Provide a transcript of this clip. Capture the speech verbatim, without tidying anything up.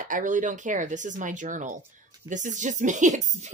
I really don't care. This is my journal. This is just me.